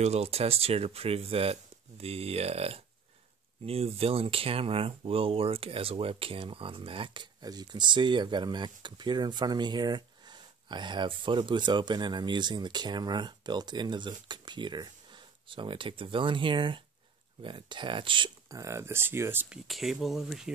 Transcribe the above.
Do a little test here to prove that the new Vilain camera will work as a webcam on a Mac. As you can see, I've got a Mac computer in front of me here. I have Photobooth open and I'm using the camera built into the computer. So I'm going to take the Vilain here. I'm going to attach this USB cable over here.